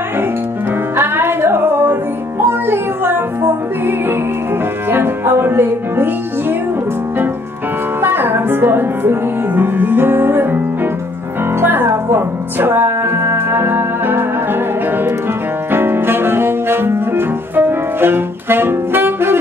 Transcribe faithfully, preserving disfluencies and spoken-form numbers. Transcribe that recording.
I know the only one for me can only be you. My arms won't free you. My heart won't try.